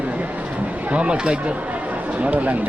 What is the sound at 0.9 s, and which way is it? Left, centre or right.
A man's voice, right.